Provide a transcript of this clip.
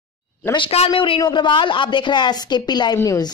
नमस्कार, मैं हूं रेणु अग्रवाल, आप देख रहे हैं SKP live news.